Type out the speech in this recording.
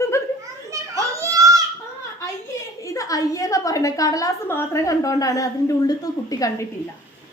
അയ്യേ, ഇത് അയ്യേന്നാ പറയുന്നത്. കടലാസ് മാത്രം കണ്ടോണ്ടാണ്, അതിന്റെ ഉള്ളിലത്തെ കുട്ടി കണ്ടിട്ടില്ല.